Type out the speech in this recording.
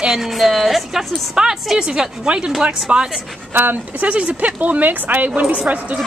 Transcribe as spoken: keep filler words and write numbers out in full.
And uh, he's got some spots too, so he's got white and black spots. Um, it says he's a pit bull mix. I wouldn't be surprised if there's a